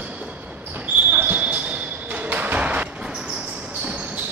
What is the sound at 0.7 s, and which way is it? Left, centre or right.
Basketball bounce, right.